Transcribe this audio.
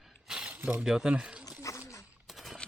ดอกเดียวตัวนั้น